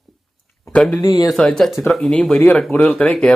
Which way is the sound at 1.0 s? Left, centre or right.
Left.